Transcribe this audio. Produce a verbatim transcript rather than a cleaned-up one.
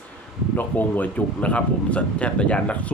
นกโกงหัวจุกนะครับผมสัญชาตญาณนักสู้